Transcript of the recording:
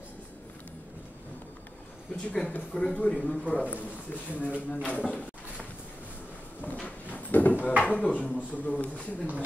Почекайте в коридорі, ми порадимося. Це ще не нарадче. Продовжуємо судове засідання.